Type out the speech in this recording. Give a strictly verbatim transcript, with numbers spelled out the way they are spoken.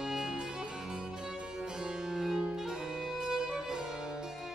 (no speech)